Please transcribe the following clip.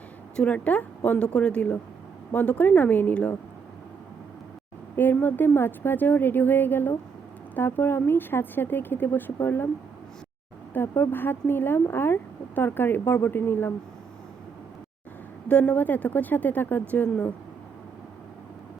চুলাটা বন্ধ করে দিল, বন্ধ করে নামিয়ে নিল। এর মধ্যে মাছ ভাজাও রেডি হয়ে গেল। তারপর আমি সাথে সাথে খেতে বসে পড়লাম। তারপর ভাত নিলাম আর তরকারি বরবটি নিলাম। ধন্যবাদ এতক্ষণ সাথে থাকার জন্য।